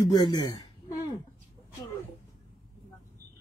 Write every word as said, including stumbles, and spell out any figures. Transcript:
Buele.